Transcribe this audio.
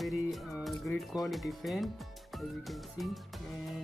Very great quality fan, as you can see. And